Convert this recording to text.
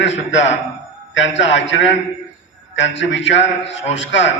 सुद्धा त्यांचं आचरण, त्यांचे विचार, संस्कार.